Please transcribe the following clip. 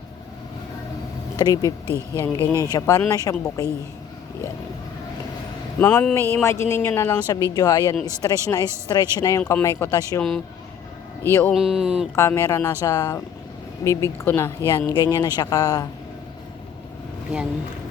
350. Yan, ganyan siya. Para na siyang bouquet. Yan. Mga may imagine niyo na lang sa video ha. Ayan, stretch na stretch na yung kamay ko. Tas yung camera nasa bibig ko na. Yan, ganyan na siya ka. Yan.